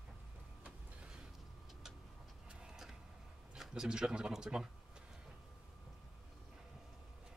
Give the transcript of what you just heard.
Das hier ein bisschen stört, kann man gerade mal kurz wegmachen.